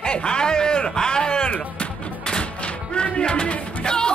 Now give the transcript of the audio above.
Hayır, hayır.